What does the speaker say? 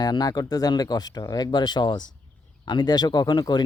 আর না করতে জানলে কষ্ট, একবারে সহজ। আমি দেশও কখনো করি।